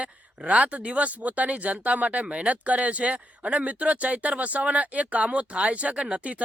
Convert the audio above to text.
રાત દિવસ પોતાની જનતા માટે મહેનત કરે છે. અને મિત્રો, ચૈતર વસાવાના એ કામો થાય છે કે નથી?